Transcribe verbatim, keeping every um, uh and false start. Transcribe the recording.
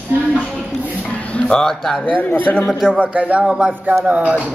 Ó, está a ver? Você não meteu bacalhau, vai ficar, olha.